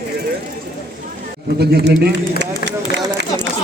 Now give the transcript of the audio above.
కృతజ్ఞతలండి.